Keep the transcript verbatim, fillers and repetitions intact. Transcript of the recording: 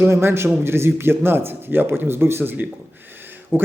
Щонайменше, мабуть, разів п'ятнадцять. Я потім збився з ліку.